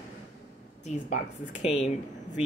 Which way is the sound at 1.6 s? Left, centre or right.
Left.